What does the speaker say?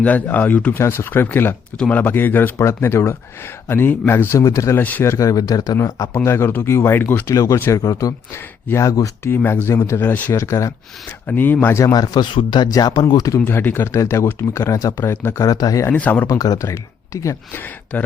YouTube channel subscribe केला तर तुम्हाला बाकी काही गरज पडत नाही तेवढं. आणि मॅक्झिमम विद्यार्थ्याला शेअर करा. विद्यार्थ्यांना, आपण काय करतो की वाईट गोष्टी लवकर शेअर करतो, या गोष्टी मॅक्झिमम विद्यार्थ्याला शेअर करा. आणि माझ्यामार्फतसुद्धा ज्या पण गोष्टी तुमच्यासाठी करता येईल त्या गोष्टी मी करण्याचा प्रयत्न करत आहे आणि समर्पण करत राहील. ठीक आहे, तर.